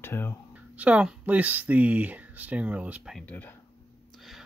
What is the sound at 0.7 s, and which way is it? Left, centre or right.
Speech, centre.